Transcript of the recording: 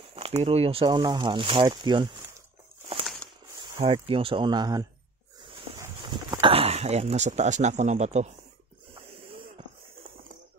Pero yung sa unahan, heart yun. Heart yung sa unahan. Ayan, nasa taas na ako ng bato.